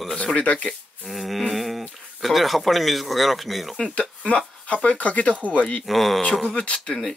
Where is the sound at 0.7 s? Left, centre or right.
Centre.